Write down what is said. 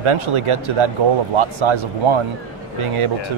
Eventually get to that goal of lot size of one, being able to